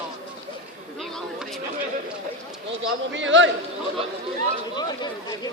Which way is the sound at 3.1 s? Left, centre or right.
Right.